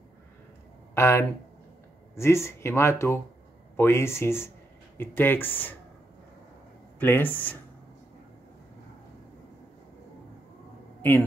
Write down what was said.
And this hematopoiesis, it takes place in